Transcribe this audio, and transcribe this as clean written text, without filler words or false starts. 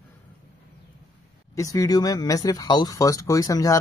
इस वीडियो में मैं सिर्फ हाउस फर्स्ट को ही समझा।